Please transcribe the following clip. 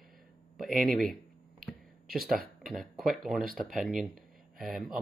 But anyway, just a kind of quick, honest opinion.